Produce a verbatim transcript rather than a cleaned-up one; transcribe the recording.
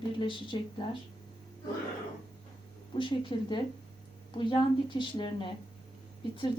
Birleşecekler. Bu şekilde bu yan dikişlerini bitirdik.